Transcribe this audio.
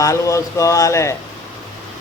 పాలు పోసుకోవాలి.